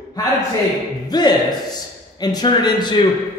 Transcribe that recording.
How to take this and turn it into